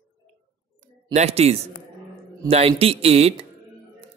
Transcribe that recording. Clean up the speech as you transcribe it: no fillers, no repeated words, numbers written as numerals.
Next is 98.